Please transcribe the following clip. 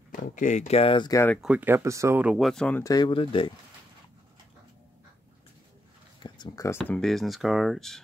Okay, guys, got a quick episode of what's on the table today. Got some custom business cards.